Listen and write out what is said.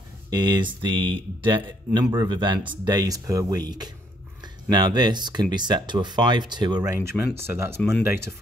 Is the number of events days per week. Now this can be set to a 5-2 arrangement, so that's Monday to